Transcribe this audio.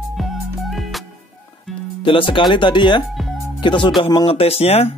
Jelas sekali tadi ya, kita sudah mengetesnya.